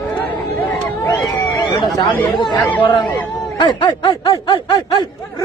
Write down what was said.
சாமி எடுத்து கேக் போடுறாங்க.